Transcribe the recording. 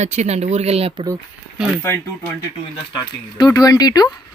నచ్చిందండి ఊరికి వెళ్ళినప్పుడు. 222 ಇಂದ ಸ್ಟಾರ್ಟಿಂಗ್ ಇದೆ. 222.